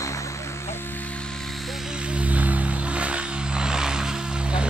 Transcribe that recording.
(no speech)